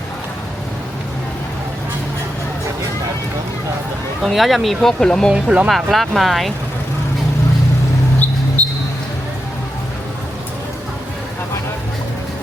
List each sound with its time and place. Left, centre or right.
4.2 s speech: centre
5.3 s speech: centre
5.6 s speech: centre
8.6 s a sound: left